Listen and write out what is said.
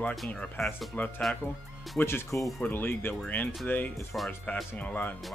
Blocking or a passive left tackle, which is cool for the league that we're in today as far as passing a lot and a